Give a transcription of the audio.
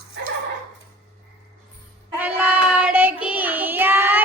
लाड़ की।